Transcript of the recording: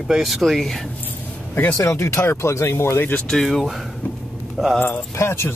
Basically, I guess they don't do tire plugs anymore. They just do patches.